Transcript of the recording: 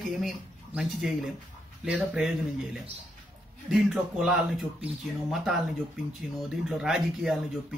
ఏమీ మంచి చేయలేం లేదా ప్రయోజనం చేయలేం. దీంట్లో కులాలని చొప్పించినో, మతాలని చొప్పించినో, దీంట్లో రాజకీయాలని చొప్పించి.